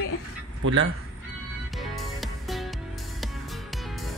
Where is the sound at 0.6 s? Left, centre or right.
Right.